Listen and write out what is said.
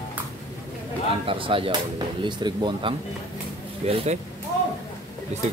Diantar saja oleh Listrik Bontang. BLT. Listrik.